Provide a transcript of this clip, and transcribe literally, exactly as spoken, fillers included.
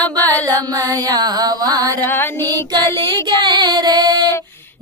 बलमया वारा निकल गए रे।